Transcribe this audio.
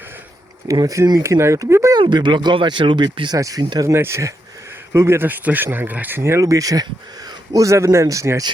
Filmiki na YouTube, bo ja lubię blogować, ja lubię pisać w internecie. Lubię też coś nagrać, nie lubię się uzewnętrzniać.